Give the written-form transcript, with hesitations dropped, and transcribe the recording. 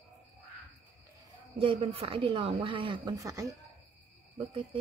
Dây bên phải đi lòn qua hai hạt bên phải. Bước kế tiếp.